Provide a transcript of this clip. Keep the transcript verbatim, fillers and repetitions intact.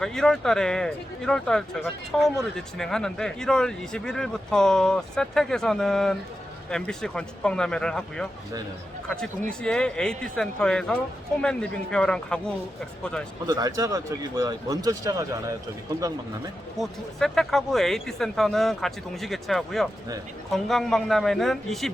일월 달에 일월 달 저희가 처음으로 이제 진행하는데 일월 이십일일부터 세텍에서는 엠비씨 건축박람회를 하고요. 네네. 같이 동시에 에이티센터에서 홈앤리빙 페어랑 가구 엑스포 전시. 근데 날짜가 저기 뭐야 먼저 시작하지 않아요? 저기 건강박람회? 그 두, 세텍하고 에이티센터는 같이 동시 개최하고요. 네. 건강박람회는 이십이